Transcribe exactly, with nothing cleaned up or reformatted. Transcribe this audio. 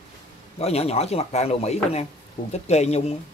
Đó nhỏ nhỏ chứ mặt toàn đồ Mỹ thôi nè, quần tích kê nhung.